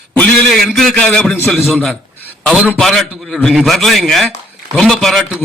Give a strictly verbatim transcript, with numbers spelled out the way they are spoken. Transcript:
புலிகளே எழுந்திருக்காது அப்படின்னு சொல்லி சொன்னார். அவரும் பாராட்டு. நீ வரலைங்க, ரொம்ப பாராட்டு.